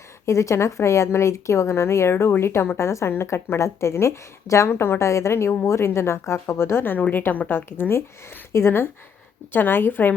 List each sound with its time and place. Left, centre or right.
0.3 s a woman's voice: left
4.7 s a woman's voice: left